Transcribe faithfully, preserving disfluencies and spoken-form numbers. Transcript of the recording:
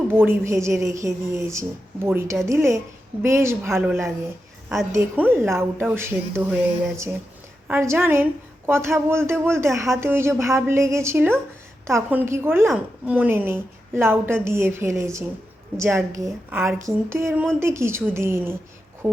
বড়ি ভেজে রেখে দিয়েছি, বড়িটা দিলে বেশ ভালো লাগে। আর দেখুন লাউটাও সেদ্ধ হয়ে গেছে। আর জানেন, কথা বলতে বলতে হাতে ওই যে ভাব লেগেছিল, তখন কি করলাম মনে নেই, লাউটা দিয়ে ফেলেছি। যাকগে, আর কিন্তু এর মধ্যে কিছু দিইনি। খুব।